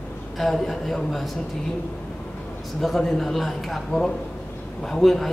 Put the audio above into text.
Aad iyo aad ayaa u mahadsantihiin. Sadaqadiina Allah inka aqbalo. Wax weyn.